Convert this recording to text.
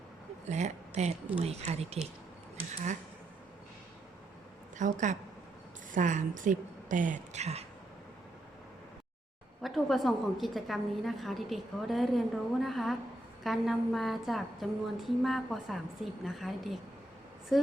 และ 8 หน่วยค่ะเด็กๆนะคะ เท่ากับ 38 ค่ะ วัตถุประสงค์ของกิจกรรมนี้นะคะ เด็กๆก็ได้เรียนรู้นะคะ การนำมาจากจำนวนที่มากกว่า 30 นะคะเด็กๆซึ่ง